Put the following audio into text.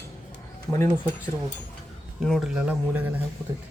ಮನೆನೂ ಸ್ವಚ್ಛ ಇರ್ಬೇಕು. ಇಲ್ಲಿ ನೋಡ್ರಿ, ಇಲ್ಲೆಲ್ಲ ಮೂಲೆಗೆಲ್ಲ ಹೆಂಗೆ ಕೂತೈತಿ.